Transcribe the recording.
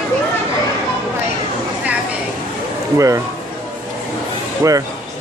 Like, that big. Where? Where?